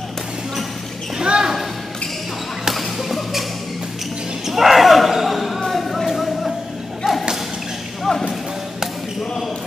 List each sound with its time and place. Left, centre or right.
1.2 s basketball bounce: right
2.7 s basketball bounce: centre
4.5 s basketball bounce: centre
5.7 s music: centre
7.0 s a sound: centre
8.0 s clip-clop: centre